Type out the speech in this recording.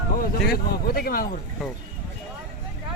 ठीक आहे. होते की मागं. हो.